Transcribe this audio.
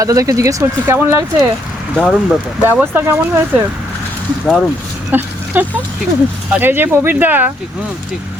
দাদাদেরকে জিজ্ঞেস করছি কেমন লাগছে? দারুণ ব্যাপার। ব্যবস্থা কেমন হয়েছে? দারুণ। এই যে প্রবীর দা। ঠিক।